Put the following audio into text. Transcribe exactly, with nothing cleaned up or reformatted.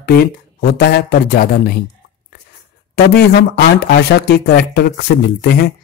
Pen होता है पर ज़्यादा नहीं। तभी हम आंट आशा के करेक्टर से मिलते हैं।